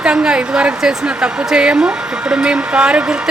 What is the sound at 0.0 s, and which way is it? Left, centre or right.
A woman's voice, centre.